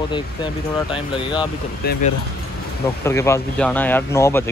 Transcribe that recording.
वो देखते हैं, अभी थोड़ा टाइम लगेगा, अभी चलते हैं फिर डॉक्टर के पास भी जाना है यार, 9 बज।